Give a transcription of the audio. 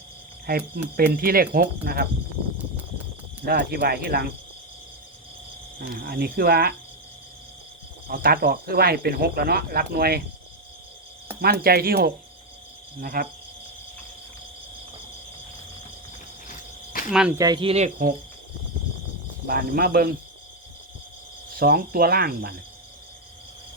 ให้เป็นที่เลข6นะครับ แล้วอธิบายที่หลัง อันนี้คือว่า เอาตัดออกคือว่าให้เป็น6แล้วเนาะหลักหน่วย มั่นใจที่6นะครับ มั่นใจที่เลข6บานมาเบิงสองตัวล่างบาน